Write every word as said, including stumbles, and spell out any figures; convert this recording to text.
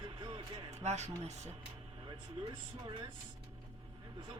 Can go again. Ver şunu Messi. Now it's Luis Suarez. It was on.